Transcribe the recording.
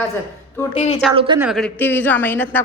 તું ટીવી ચાલુ કર ને, ઘડીક ટીવી જો આમાં નથી.